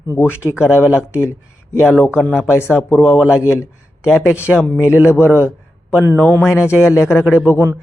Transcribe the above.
गोष्टी कराव्या लागतील, या लोकांना पैसा पुरवावा लागेल, त्यापेक्षा मेलेलं बरं. पण 9 महिन्याच्या या लेकराकडे बघून.